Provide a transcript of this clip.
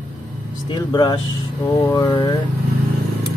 Steel brush or